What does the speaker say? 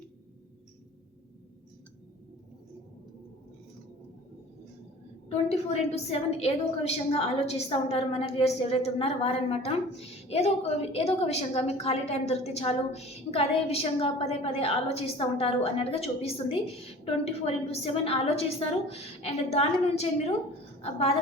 24x7 ఏదో ఒక విషయంగా ఆలోచిస్తూ ఉంటారు మన వ్యూయర్స్ ఎవరైతే ఉన్నారో వారనమాట. ఏదో ఒక విషయంగా మీకు ఖాళీ టైం దొరికితే చాలు, ఇంకా అదే విషయంగా పదే పదే ఆలోచిస్తూ ఉంటారు అన్నట్టుగా చూపిస్తుంది. 24x7 ఆలోచిస్తారు అండ్ దాని నుంచే మీరు బాధ.